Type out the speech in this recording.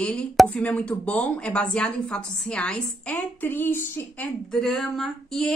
O filme é muito bom, é baseado em fatos reais, é triste, é drama e